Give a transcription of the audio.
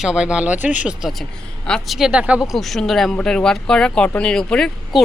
সবাই ভালো আছেন, সুস্থ আছেন। আজকে দেখাবো খুব সুন্দর এমব্রয়ডারি ওয়ার্ক করা কটনের উপরে।